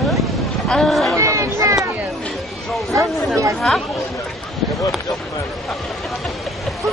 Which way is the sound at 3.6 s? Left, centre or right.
Centre.